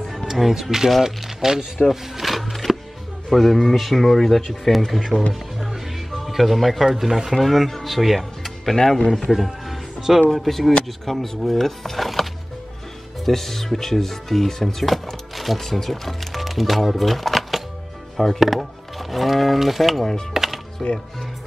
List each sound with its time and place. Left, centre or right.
0.3 s speech: centre
1.9 s music: centre
3.3 s speech: centre
6.9 s speech: centre
8.7 s speech: centre
9.3 s music: centre
10.3 s speech: centre
20.3 s music: centre